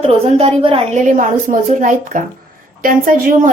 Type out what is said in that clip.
रोजंदारीवर आणलेले माणूस मजूर नाहीत का? त्यांचा जीव.